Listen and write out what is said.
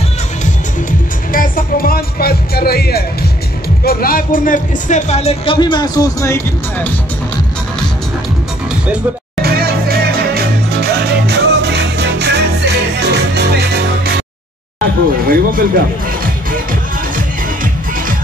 कैसा रोमांच पैदा कर रही है तो रायपुर ने इससे पहले कभी महसूस नहीं किया है। बिल्कुल। Very warm welcome.